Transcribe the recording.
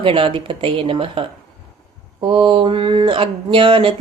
ಗಣಾಧಿಪತಯೇ ನಮಃ. ಓಂ ಅಜ್ಞಾನ.